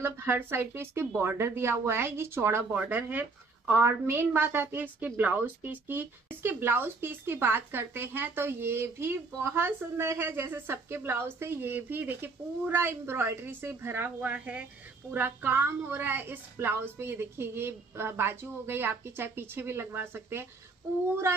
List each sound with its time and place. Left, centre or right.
0.0 s speech: right
2.7 s a woman's voice: centre
14.3 s a woman's voice: centre